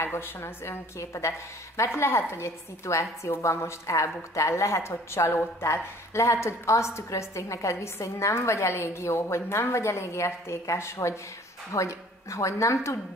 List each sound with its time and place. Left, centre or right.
0.0 s a woman's voice: left